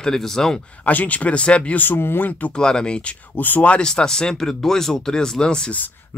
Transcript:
Televisão, a gente percebe isso muito claramente. O Suárez está sempre dois ou três lances.